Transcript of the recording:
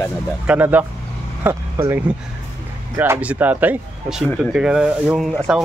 Canada. Canada. Walang grabe si tatay. Washington, Canada. Yung asawa.